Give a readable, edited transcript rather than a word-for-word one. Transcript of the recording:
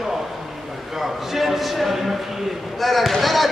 Dai raga, dai raga!